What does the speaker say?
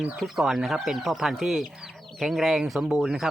ชุดก่อนนะครับ เป็นพ่อพันธุ์ที่แข็งแรงสมบูรณ์นะครับ